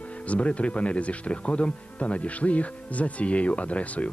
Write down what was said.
Збери три панелі зі штрих-кодом та надішли їх за цією адресою.